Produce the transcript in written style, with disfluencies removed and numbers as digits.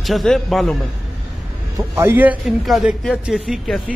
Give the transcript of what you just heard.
अच्छे से मालूम है। तो आइए इनका देखते हैं चेसी कैसी।